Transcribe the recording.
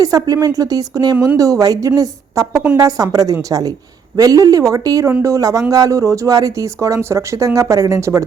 సప్లిమెంట్లు తీసుకునే ముందు వైద్యుడిని తప్పకుండా సంప్రదించాలి. వెల్లుల్లి 1-2 లవంగాలు రోజువారీ తీసుకోవడం సురక్షితంగా పరిగణించబడుతుంది.